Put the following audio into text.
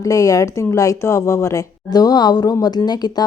2 ತಿಂಗಳಾಯ್ತು ಅವ್ವವರೇ. ಅದು ಅವರು ಮೊದಲನೇ ಕಿತ.